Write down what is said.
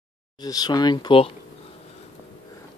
There's a swimming pool.